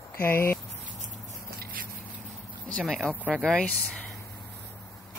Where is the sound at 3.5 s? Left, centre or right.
Centre.